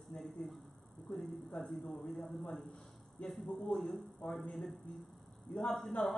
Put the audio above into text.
Negative liquidity because you don't really have the money. Yes, people owe you, or maybe you have, you're not.